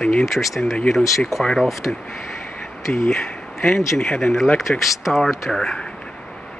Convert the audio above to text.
Interesting that you don't see quite often. The engine had an electric starter.